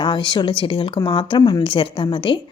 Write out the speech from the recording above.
ആവശ്യമുള്ള ചെടികൾക്ക് മാത്രം മണൽ ചേർത്താൽ മതി.